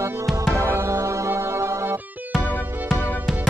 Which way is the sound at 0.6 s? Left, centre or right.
Right.